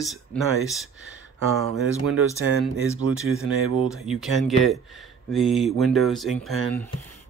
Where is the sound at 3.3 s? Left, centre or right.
Centre.